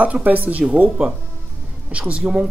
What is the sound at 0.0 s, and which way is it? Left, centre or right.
Speech, right.